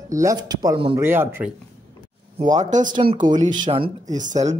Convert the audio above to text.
Left pulmonary artery. Waterston-Cooley shunt is seldom